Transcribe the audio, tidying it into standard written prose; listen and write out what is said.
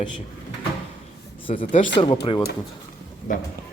Це теж сервопривод тут? Да.